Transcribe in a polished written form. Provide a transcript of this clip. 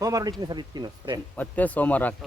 ಸೋಮವಾರ ಹೊಡಿತೀನಿ sir, ಇತ್ತೀನಿ spray. ಮತ್ತೆ ಸೋಮವಾರ ಹಾಕ್ತೀವಿ.